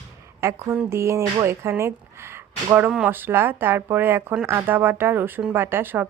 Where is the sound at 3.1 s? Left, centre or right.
Right.